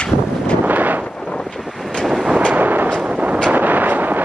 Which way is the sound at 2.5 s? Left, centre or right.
Right.